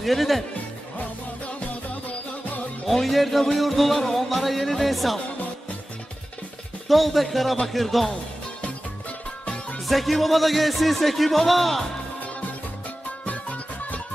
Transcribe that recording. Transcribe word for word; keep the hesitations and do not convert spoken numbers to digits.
Yeniden. On yerde buyurdular, onlara yeniden hesap. Dol be Karabakır dol. Zeki Baba da gelsin, Zeki Baba.